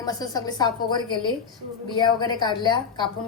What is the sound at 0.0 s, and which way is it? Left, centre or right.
A woman's voice, centre.